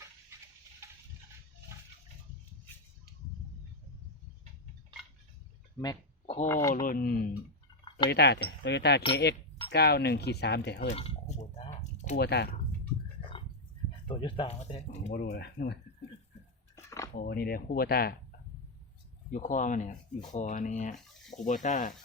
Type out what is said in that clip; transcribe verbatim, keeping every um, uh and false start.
แมคโครรุ่นโตโยต้าแต่โตโยต้า เค เอ็กซ์ เก้าหนึ่งขีดสามแต่เฮิร์น คูโบต้า คูโบต้า โตโยต้ามาเด้ ผมก็รู้แล้ว โอ้นี่เลยคูโบต้า อยู่คอมันเนี่ย อยู่คอเนี่ยคูโบต้า